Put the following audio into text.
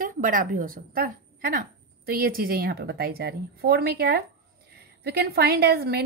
बड़ा भी हो सकता है, है ना। तो ये चीज़ें यहाँ पे बताई जा रही हैं। 4 में क्या है, we can find as many।